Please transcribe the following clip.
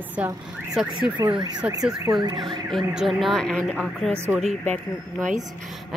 Successful in Jannah and Akhirah. Sorry, back noise.